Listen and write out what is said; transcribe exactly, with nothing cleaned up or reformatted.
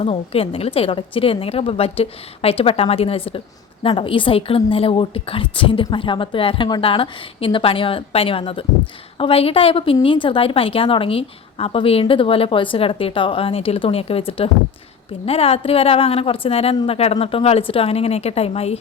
നോക്കുക, എന്തെങ്കിലും ചെയ്തോട്ടെ, ഇച്ചിരി എന്തെങ്കിലും വറ്റ് വയറ്റ് പെട്ടാൽ മതി എന്ന് വെച്ചിട്ട്. ഇതാണ്ടോ ഈ സൈക്കിൾ ഇന്നലെ ഓട്ടി കളിച്ചതിന്റെ മരാമത്ത് കാരണം കൊണ്ടാണ് ഇന്ന് പണി പനി വന്നത്. അപ്പോൾ വൈകിട്ടായപ്പോൾ പിന്നെയും ചെറുതായിട്ട് പനിക്കാൻ തുടങ്ങി. അപ്പോൾ വീണ്ടും ഇതുപോലെ പൊതിച്ച് കിടത്തിയിട്ടോ, നെറ്റിയിൽ തുണിയൊക്കെ വെച്ചിട്ട്. പിന്നെ രാത്രി വരെ അവൻ അങ്ങനെ കുറച്ച് നേരം കിടന്നിട്ടും കളിച്ചിട്ടും അങ്ങനെ ഇങ്ങനെയൊക്കെ ടൈമായി.